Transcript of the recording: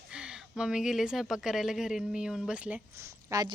Mummy गेली स्वयंपाक करायला घरी आणि मी येऊन बसले. आजी.